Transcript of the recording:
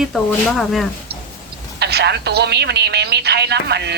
โตนบ่ค่ะแม่ อันสามตัวบ่มี มื้อนี้แม่มีไทยนำ อัน